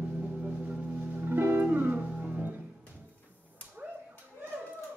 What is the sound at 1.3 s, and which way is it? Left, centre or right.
Music, right.